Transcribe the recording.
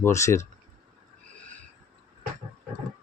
ভারতবর্ষের।